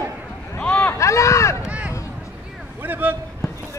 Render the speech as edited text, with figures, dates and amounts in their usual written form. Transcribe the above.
Alan! Winnipeg.